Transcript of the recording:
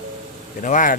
เป็นว่า